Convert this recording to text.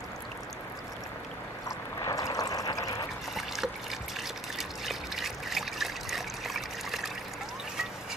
(no speech)